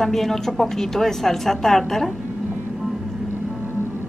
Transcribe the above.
También otro poquito de salsa tártara.